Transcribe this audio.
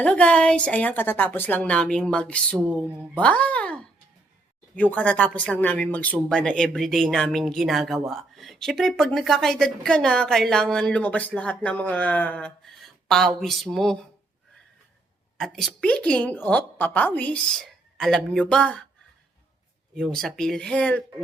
Hello guys! Ayan, katatapos lang naming mag-Zumba. Yung katatapos lang namin mag-Zumba na everyday namin ginagawa. Siyempre, pag nagkakaedad ka na, kailangan lumabas lahat ng mga pawis mo. At speaking of papawis, alam nyo ba, yung sa PhilHealth,